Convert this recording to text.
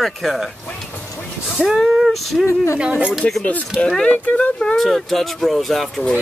America. Here she is. I would take him to Dutch Bros afterwards.